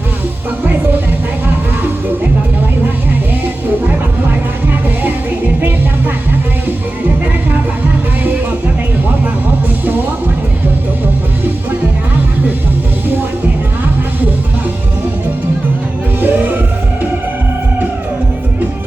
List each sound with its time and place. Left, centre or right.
16.2 s music: right